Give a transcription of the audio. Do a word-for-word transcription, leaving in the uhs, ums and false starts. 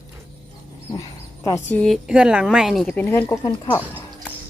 ก็ชีเฮือนหลังใหม่นี่ก็เป็นเฮือนกกเฮือนเข้า